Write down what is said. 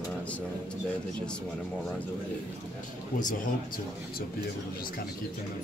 Runs. So today they just wanted more runs than we did. Was the hope to be able to just kind of keep them in